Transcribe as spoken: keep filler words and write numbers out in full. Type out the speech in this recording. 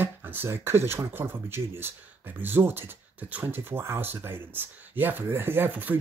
And so, because they're trying to qualify for juniors, they've resorted to twenty-four hour surveillance. Yeah, for, yeah, for three.